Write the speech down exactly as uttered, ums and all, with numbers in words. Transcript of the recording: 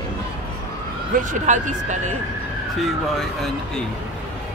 Richard, how do you spell it? T Y N E.